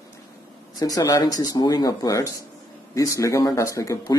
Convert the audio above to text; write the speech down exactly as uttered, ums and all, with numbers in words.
Since the larynx is moving upwards, this ligament as like a pulley.